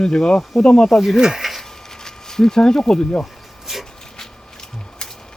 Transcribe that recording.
제가 코다마 따기를 1차 해줬거든요.